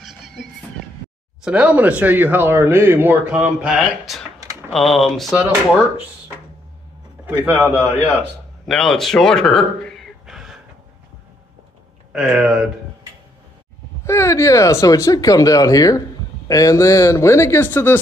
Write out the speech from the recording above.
So now I'm going to show you how our new, more compact setup works. We found, yes, now it's shorter. And yeah, so it should come down here. And then when it gets to this